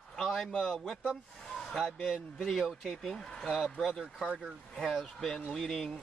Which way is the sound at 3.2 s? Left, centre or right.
Centre.